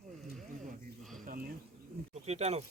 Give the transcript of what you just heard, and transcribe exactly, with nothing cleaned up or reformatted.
সামনে। টানো।